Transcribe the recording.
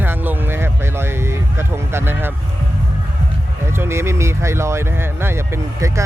ทางลงนะครับไปลอยกระทงกันนะครับ ช่วงนี้ไม่มีใครลอยนะฮะน่าจะเป็นใกล้ๆ